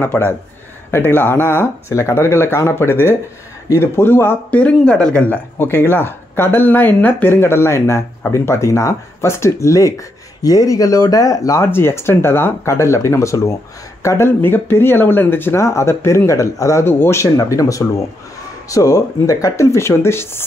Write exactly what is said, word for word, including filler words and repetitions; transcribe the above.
காணப்படாது, ரைட்டுங்களா? ஆனால் சில கடல்களில் காணப்படுது. இது பொதுவாக பெருங்கடல்களில், ஓகேங்களா? கடல்னா என்ன, பெருங்கடல்னா என்ன அப்படின்னு பார்த்தீங்கன்னா, ஃபஸ்ட்டு லேக், ஏரிகளோட லார்ஜ் எக்ஸ்டெண்ட்டை தான் கடல் அப்படின்னு நம்ம சொல்லுவோம். கடல் மிகப்பெரிய அளவில் இருந்துச்சுன்னா அதை பெருங்கடல், அதாவது ஓஷன் அப்படின்னு நம்ம சொல்லுவோம். ஸோ இந்த கட்டில் ஃபிஷ் வந்து